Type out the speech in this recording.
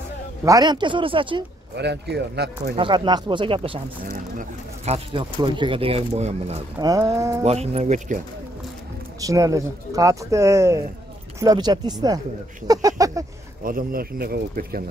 Variantga so'rasachi? Variantga yo'q, naqd o'ynaydi. Faqat naqd bo'lsa gaplashamiz. Qatiqdan puflab degan bo'lgan bo'ladi. Boshidan o'tgan. Tushunarli. Qatiqni puflab ichadi deysizda. Odamlar shunaqa bo'lib ketgan.